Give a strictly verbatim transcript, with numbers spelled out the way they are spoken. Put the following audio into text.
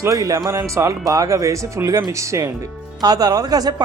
లో ఈ lemon and salt బాగా వేసి ఫుల్గా మిక్స్ చేయండి. ఆ తర్వాత కాసేపు.